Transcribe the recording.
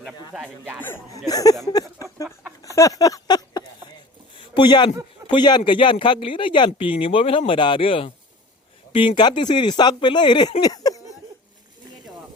แล้วผู้ชายแห่งยานเดี๋ยวเหลือง ผู้ย่านก็ย่านคักอีหลีนะย่านปิงนี่บ่แม่นธรรมดาเด้อ ปิงกัดซื่อๆนี่ซักไปเลยเด้ ดอก